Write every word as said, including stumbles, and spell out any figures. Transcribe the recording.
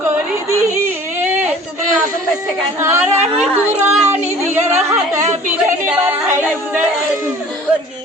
করে দিয়ে আর আমি কুরআনি দিয়ে হাতে বিরিয়ানি বানাই।